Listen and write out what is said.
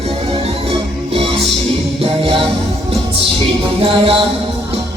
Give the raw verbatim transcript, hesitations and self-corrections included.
진아야, 진아야.